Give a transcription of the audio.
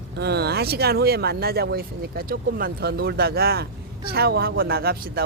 1시간 후에 만나자고 했으니까 조금만 더 놀다가 샤워하고 나갑시다.